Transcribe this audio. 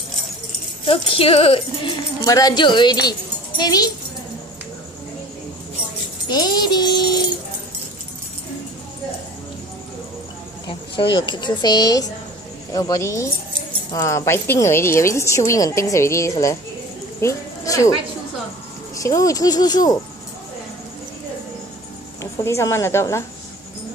So cute. Merajuk already. Baby. Baby. Okay, show your cute, cute face. Your body. Biting already. Already chewing on things already, this fella. See? Chew. Chew, chew, chew, chew. Hopefully someone adopt lah.